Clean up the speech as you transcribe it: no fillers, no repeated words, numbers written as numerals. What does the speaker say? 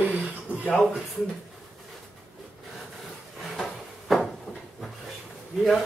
Jauchzen. Wir